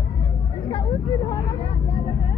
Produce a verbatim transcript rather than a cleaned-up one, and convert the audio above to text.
Vi skal udfylde hullerne.